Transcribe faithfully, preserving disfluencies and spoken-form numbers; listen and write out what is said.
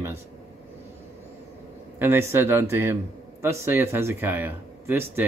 And they said unto him, Thus saith Hezekiah, This day.